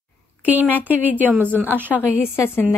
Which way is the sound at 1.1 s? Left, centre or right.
Centre.